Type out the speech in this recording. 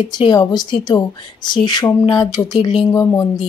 ক্ষেত্রে অবস্থিত শ্রী সোমনাথ জ্যোতির্লিঙ্গ মন্দির।